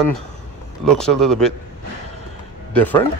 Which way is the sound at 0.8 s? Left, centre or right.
Centre.